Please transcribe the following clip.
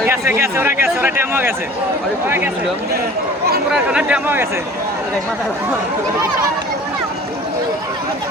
গেছে গেছে, ওরা গেছে, ওরা ড্যামও গেছে, ওরা গেছে, ওরা ড্যামও গেছে।